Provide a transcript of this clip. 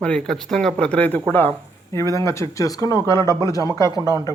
మరి ఖచ్చితంగా ప్రతి రైతు కూడా ఈ విధంగా చెక్ చేసుకుని ఒకవేళ డబ్బులు జమ కాకుండా ఉంటే.